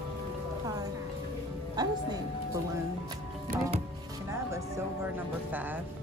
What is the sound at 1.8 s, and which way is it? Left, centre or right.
Music, centre.